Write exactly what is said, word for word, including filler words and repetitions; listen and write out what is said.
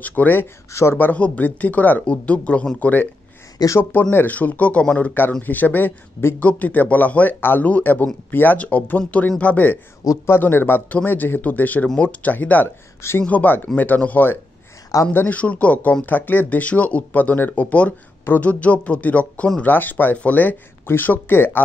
করে সরবরাহ বৃদ্ধি করার উদ্যোগ গ্রহণ করে। এসব পণ্যের শুল্ক কমানোর কারণ হিসেবে বিজ্ঞপ্তিতে বলা হয়, আলু এবং পেঁয়াজ অভ্যন্তরীণভাবে উৎপাদনের মাধ্যমে যেহেতু দেশের মোট চাহিদার সিংহভাগ মেটানো হয়, আমদানি শুল্ক কম থাকলে দেশীয় উৎপাদনের ওপর প্রযোজ্য প্রতিরক্ষণ হ্রাস পায়, ফলে কৃষককে।